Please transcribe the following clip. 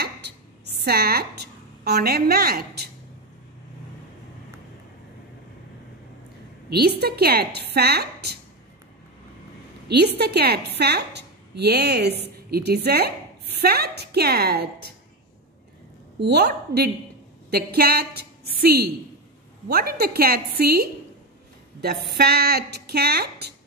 Sat on a mat. Is the cat fat? Is the cat fat? Yes, it is a fat cat. What did the cat see? What did the cat see? The fat cat.